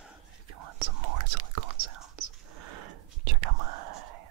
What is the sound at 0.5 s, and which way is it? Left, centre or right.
Whispering, right.